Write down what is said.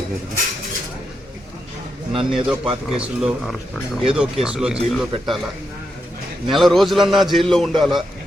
నన్ను ఏదో పాత కేసుల్లో ఏదో కేసులో జైల్లో పెట్టాలా, నెల రోజులన్నా జైల్లో ఉండాలా.